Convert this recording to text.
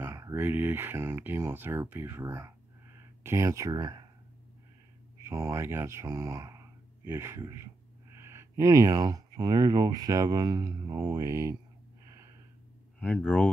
Radiation and chemotherapy for cancer. So I got some issues. Anyhow, so there's 07, 08. I drove.